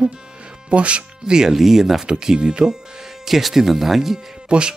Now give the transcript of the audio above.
πώς διαλύει ένα αυτοκίνητο και στην ανάγκη πώς